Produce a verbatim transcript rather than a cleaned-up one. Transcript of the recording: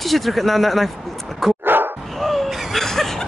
Się trochę na, na, na... Ku...